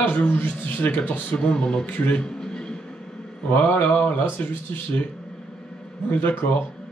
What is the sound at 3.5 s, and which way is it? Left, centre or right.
Speech, left.